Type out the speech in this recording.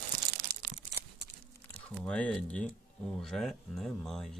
Huawei ID уже немає.